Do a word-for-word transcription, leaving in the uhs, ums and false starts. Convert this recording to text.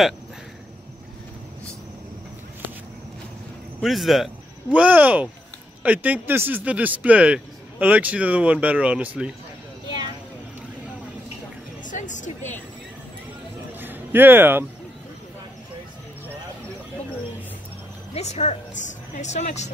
What is that? Wow! I think this is the display. I like the other one better, honestly. Yeah. This one's too big. Yeah. This hurts. There's so much.